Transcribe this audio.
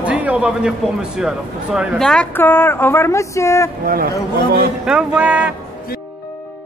Dit, on va venir pour monsieur alors, pour son anniversaire. D'accord. Au revoir, monsieur. Voilà. Au revoir. Au revoir.